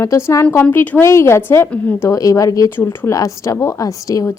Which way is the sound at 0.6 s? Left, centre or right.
Left.